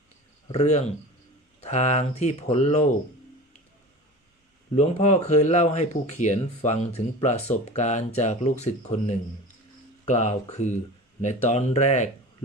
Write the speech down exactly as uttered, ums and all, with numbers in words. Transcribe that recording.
เรื่อง ทางที่พ้นโลก หลวงพ่อเคยเล่าให้ผู้เขียนฟังถึงประสบการณ์จากลูกศิษย์คนหนึ่ง กล่าวคือในตอนแรก